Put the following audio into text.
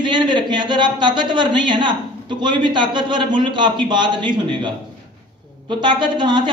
ज़हन में रखें, अगर आप ताकतवर नहीं है ना तो कोई भी ताकतवर मुल्क आपकी बात नहीं सुनेगा। तो ताकत कहाँ से?